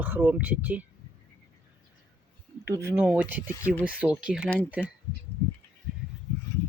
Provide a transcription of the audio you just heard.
Хромчаті. Тут знову ці такі високі, гляньте.